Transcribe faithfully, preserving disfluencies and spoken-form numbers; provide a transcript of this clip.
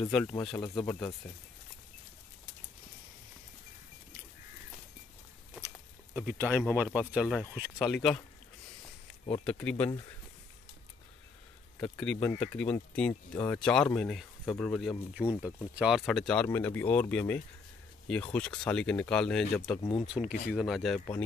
Result माशाल्लाह ज़बरदस्त है। अभी टाइम हमारे पास चल रहा है खुश्क साली का, और तकरीबन तकरीबन तकरीबन तीन चार महीने, फरवरी या जून तक, चार साढ़े चार महीने अभी और भी हमें ये खुश्क साली के निकालने हैं, जब तक मानसून की सीज़न आ जाए, पानी।